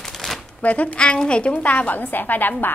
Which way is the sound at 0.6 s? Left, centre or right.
Left.